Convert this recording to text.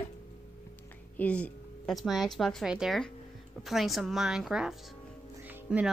That's my Xbox right there. We're playing some Minecraft.